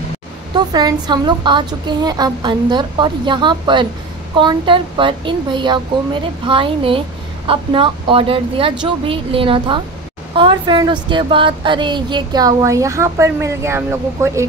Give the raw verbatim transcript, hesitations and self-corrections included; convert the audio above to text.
तो फ्रेंड्स हम लोग आ चुके हैं अब अंदर और यहाँ पर काउंटर पर इन भैया को मेरे भाई ने अपना ऑर्डर दिया जो भी लेना था। और फ्रेंड उसके बाद अरे ये क्या हुआ, यहाँ पर मिल गया हम लोगों को एक।